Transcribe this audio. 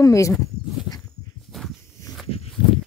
Mesmo.